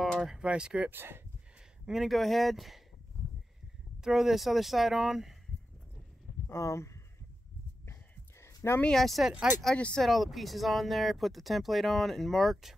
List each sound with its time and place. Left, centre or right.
0.0 s a sound: centre
0.3 s speech: centre
0.8 s speech: right
1.9 s speech: centre
4.0 s speech: centre
6.5 s speech: left
7.8 s a sound: left
8.8 s speech: centre
9.2 s speech: centre
9.8 s speech: centre
10.0 s speech: centre